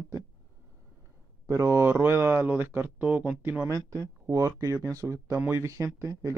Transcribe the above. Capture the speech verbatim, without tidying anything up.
Pero Rueda lo descartó continuamente, jugador que yo pienso que está muy vigente. El